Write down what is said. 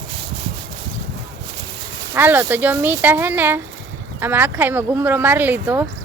હાલો તો જો મીતા હે ને આમાં આખાઈમાં ઘુમરો મારી લીધો.